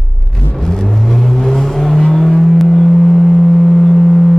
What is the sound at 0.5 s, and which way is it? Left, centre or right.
Car, centre.